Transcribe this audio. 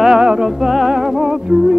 Caravan of dreams.